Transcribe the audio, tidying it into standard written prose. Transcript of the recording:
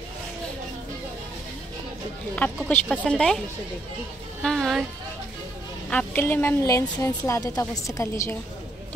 आपको कुछ पसंद आए? हाँ, आपके लिए ma'am lens veins ला दे तो आप उससे कर लीजिएगा।